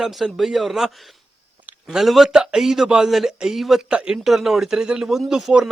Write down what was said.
Samson by ಅವ್ರನ್ನ 45 ಬಾಲ್ನಲ್ಲಿ 58 run ಹೊಡಿತಾರೆ. ಇದರಲ್ಲಿ ಒಂದು ಫೋರ್.